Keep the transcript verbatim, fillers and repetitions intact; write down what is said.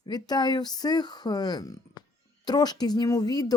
Вітаю всіх. Е, Трошки зніму відео.